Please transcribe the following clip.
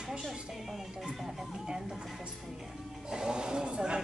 Treasurer of State only does that at the end of the fiscal year. So Oh, that